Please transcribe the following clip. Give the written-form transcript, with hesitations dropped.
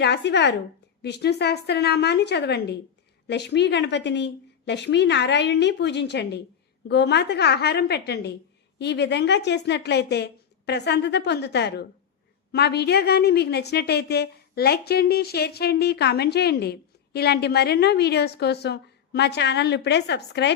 రాశివారు విష్ణు సహస్రనామాన్ని చదవండి. లక్ష్మీ గణపతిని, లక్ష్మీనారాయణ్ణి పూజించండి. గోమాతకు ఆహారం పెట్టండి. ఈ విధంగా చేసినట్లయితే ప్రశాంతత పొందుతారు. మా వీడియో కానీ మీకు నచ్చినట్టయితే లైక్ చేయండి, షేర్ చేయండి, కామెంట్ చేయండి. ఇలాంటి మరెన్నో వీడియోస్ కోసం మా ఛానల్ ఇప్పుడే సబ్స్క్రైబ్.